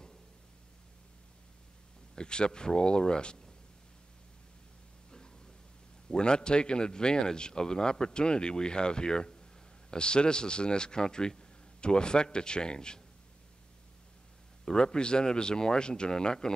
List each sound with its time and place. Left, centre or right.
2.1 s a man's voice: left
6.0 s a man's voice: left
14.6 s a man's voice: centre